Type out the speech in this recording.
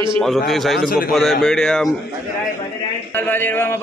530, 530 medium.